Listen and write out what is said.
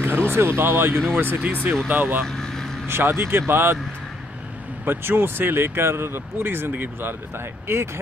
घरों से होता हुआ, यूनिवर्सिटी से होता हुआ, शादी के बाद बच्चों से लेकर पूरी ज़िंदगी गुजार देता है। एक है।